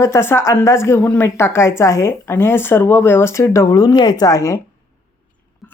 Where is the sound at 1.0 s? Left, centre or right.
Left.